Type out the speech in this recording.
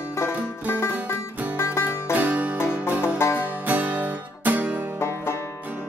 (no speech)